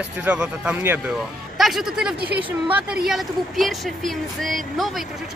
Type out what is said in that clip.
Prestiżowo to tam nie było. Także to tyle w dzisiejszym materiale. To był pierwszy film z nowej troszeczkę.